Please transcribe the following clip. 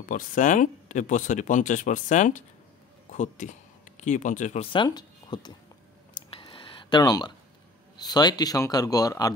Percent, sorry, 50% ক্ষতি। কি? 50% ক্ষতি। 13 নম্বর, 6টি সংখ্যার গড় 8।